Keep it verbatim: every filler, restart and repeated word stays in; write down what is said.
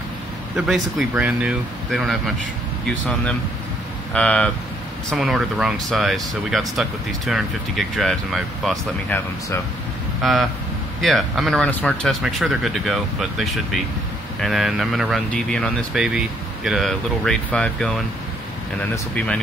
They're basically brand new. They don't have much use on them. Uh, someone ordered the wrong size, so we got stuck with these two hundred fifty gig drives, and my boss let me have them. So, uh, yeah, I'm gonna run a smart test, make sure they're good to go, but they should be. And then I'm gonna run Debian on this baby, get a little RAID five going, and then this will be my new